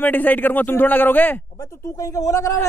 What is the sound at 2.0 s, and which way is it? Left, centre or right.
Speech, left.